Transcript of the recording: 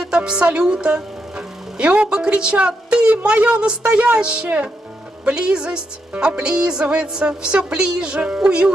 Абсолюта. И оба кричат: «Ты мое настоящее!» Близость облизывается все ближе, уютнее.